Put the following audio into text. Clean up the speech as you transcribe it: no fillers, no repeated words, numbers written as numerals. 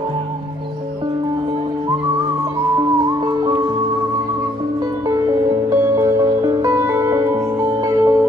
(no speech)